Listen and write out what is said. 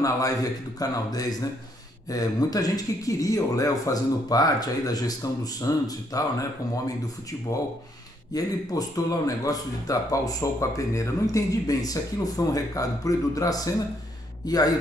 Na live aqui do Canal 10, né? Muita gente que queria o Léo fazendo parte aí da gestão do Santos e tal, né? Como homem do futebol. E ele postou lá um negócio de tapar o sol com a peneira. Eu não entendi bem se aquilo foi um recado pro Edu Dracena e aí